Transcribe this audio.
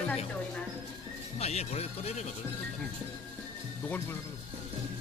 まあいいや、これ取れればこれで取った。どこにも。